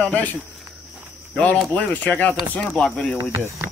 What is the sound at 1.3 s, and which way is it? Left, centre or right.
Speech, left.